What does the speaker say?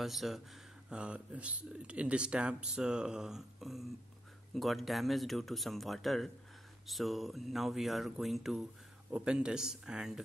In this tabs got damaged due to some water. So now we are going to open this and